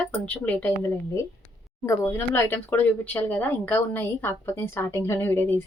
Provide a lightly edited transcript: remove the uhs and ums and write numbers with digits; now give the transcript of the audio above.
కొంచెం లేట్ అయిందిలేండి. ఇంకా భోజనంలో ఐటమ్స్ కూడా చూపించాలి కదా, ఇంకా ఉన్నాయి. కాకపోతే నేను స్టార్టింగ్లోనే వీడియో తీసి.